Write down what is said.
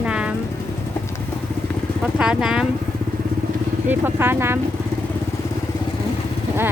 น้ำ พ่อค้าน้ำ ที่พ่อค้าน้ำ